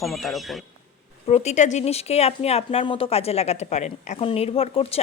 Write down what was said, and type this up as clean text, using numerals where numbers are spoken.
ক্ষমতার ওপর। প্রতিটা জিনিসকেই আপনি আপনার মতো কাজে লাগাতে পারেন। এখন নির্ভর করছে।